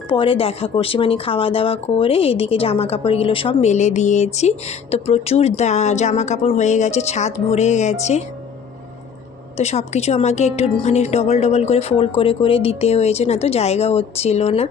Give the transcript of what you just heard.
পরে দেখা করছি, মানে খাওয়া দাওয়া করে এদিকে জামা কাপড়গুলো সব মেলে দিয়েছি। তো প্রচুর জামা কাপড় হয়ে গেছে, ছাদ ভরে গেছে। তো সব কিছু আমাকে একটু মানে ডবল ডবল করে ফোল্ড করে করে দিতে হয়েছে, না তো জায়গা হচ্ছিল না।